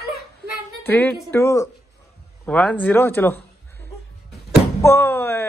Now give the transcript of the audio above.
3, 2, 1, 0, चलो। ओए।